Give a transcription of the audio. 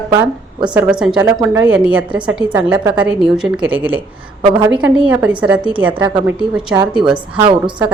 बागबान व सर्व संचालक मंडळ यांनी यात्रेसाठी चांगल्या प्रकारे नियोजन केले गेले व भाविकांनी या परिसरातील यात्रा कमिटी व 4 दिवस हा उरूसचा.